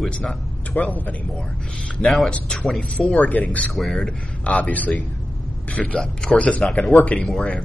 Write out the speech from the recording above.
It's not 12 anymore. Now it's 24 getting squared. Obviously, of course, it's not going to work anymore.